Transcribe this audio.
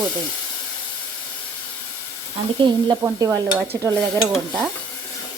పోతాయి. అందుకే ఇండ్ల పొంటి వాళ్ళు వచ్చేటోళ్ళ దగ్గర కొంటా.